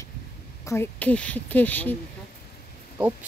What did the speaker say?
Keshi, keshi. Oops.